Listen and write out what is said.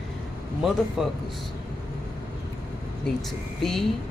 Motherfuckers need to feed.